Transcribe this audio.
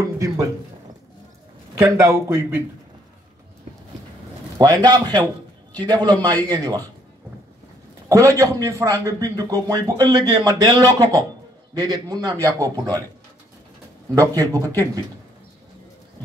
Ndimbal kenn daawu koy bind, waaye nga am xew ci développement yi ngeen di wax, ku la jox 1000 francs nga bind ko, mooy bu ëllëgee ma delloo ko ko. Déedéet, mun naa am yaa ko ëpp doole. Ndokkeel bu ko kenn bind.